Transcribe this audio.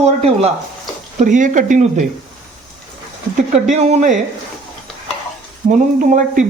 वर ठेवला तर हे कठीण होते, तर ते कठीण होऊ नये म्हणून तुम्हाला एक टिप.